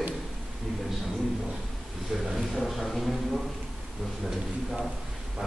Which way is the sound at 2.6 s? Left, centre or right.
Centre.